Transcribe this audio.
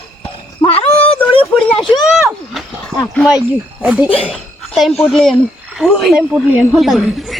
મારું દોડી ફોડી નાખ્યું. હાથમાં આવી ગયું. અઢી ત્રણ પોટલી એનું, ત્રણ પોટલી એનું.